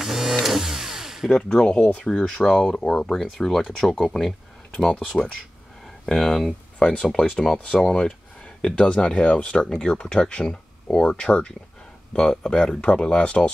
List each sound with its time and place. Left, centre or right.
0.0 s a sound: centre
1.3 s speech: centre
6.0 s speech: centre